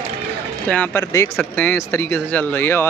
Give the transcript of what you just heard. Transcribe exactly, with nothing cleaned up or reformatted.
तो यहाँ पर देख सकते हैं इस तरीके से चल रही है। और।